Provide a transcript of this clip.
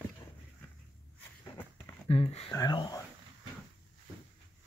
I don't.